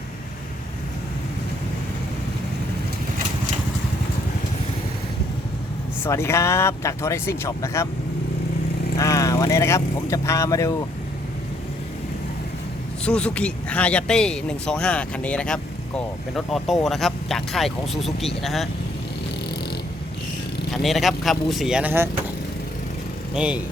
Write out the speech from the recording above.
สวัสดีครับจากทอริซิ่งช็อปนะครับ วันนี้นะครับผมจะพามาดู Suzuki Hayate 125 คันนี้นะครับ ก็เป็นรถออโต้นะครับ จากค่ายของ Suzuki นะฮะ คันนี้นะครับคาบูเสียนะฮะ นี่